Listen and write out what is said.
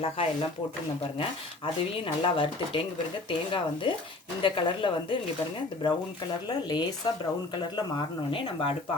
மிளகாய் எல்லாம் போட்டிருந்தேன் பாருங்கள். அதையும் நல்லா வறுத்துட்டேன். இங்கே பாருங்கள், தேங்காய் வந்து இந்த கலரில் வந்து இங்கே பாருங்கள், இந்த ப்ரௌன் கலரில் லேசாக ப்ரௌன் கலரில் மாறினோடனே நம்ம அடுப்பை